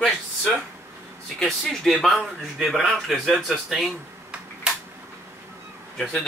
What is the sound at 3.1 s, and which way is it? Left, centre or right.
Speech, centre.